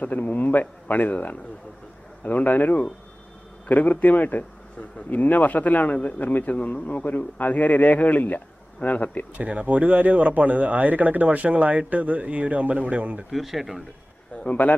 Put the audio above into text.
വർഷത്തിന് മുമ്പേ പണിതതാണ്. അതുകൊണ്ട് അതിനൊരു കൃത്യമായിട്ട് ഇന്ന വർഷത്തിലാണ് ഇത് നിർമ്മിച്ചതെന്നൊന്നും നമുക്കൊരു ആധികാരിക രേഖകളില്ല. അതാണ് സത്യം. ശരിയാണ്. അപ്പോൾ ഒരു കാര്യം ഉറപ്പാണ്, ഇത് ആയിരക്കണക്കിന് വർഷങ്ങളായിട്ട് ഇത് ഈ ഒരു അമ്പലം ഇവിടെ ഉണ്ട്. തീർച്ചയായിട്ടും ഉണ്ട്. പല.